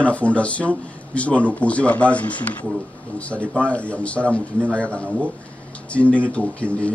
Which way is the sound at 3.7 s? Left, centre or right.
Centre.